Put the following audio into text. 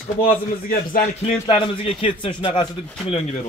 Ishqibozimizga, bizani klientlarimizga ketsin shunaqasi deb 2 millionga berib.